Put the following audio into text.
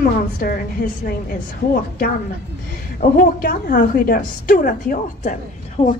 Monster and his name is Håkan. Och Håkan, han skyddar Stora Teatern.